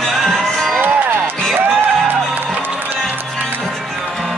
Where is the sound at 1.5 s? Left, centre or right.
Right.